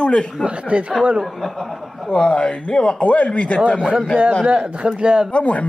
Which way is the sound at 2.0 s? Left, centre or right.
Centre.